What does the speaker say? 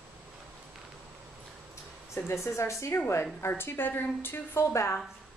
So this is our Cedarwood, our 2-bedroom, 2 full bath.